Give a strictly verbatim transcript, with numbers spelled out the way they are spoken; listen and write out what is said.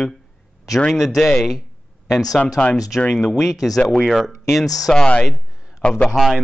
During the day and sometimes during the week is that we are inside of the high.